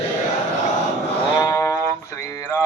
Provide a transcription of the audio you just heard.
Om Sriram.